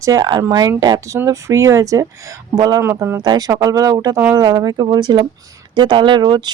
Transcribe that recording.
আর মাইন্ডটা এত সুন্দর ফ্রি হয়েছে বলার মতো না। তাই সকালবেলা উঠে তোমাদের দাদাভাইকে বলছিলাম যে তাহলে রোজ।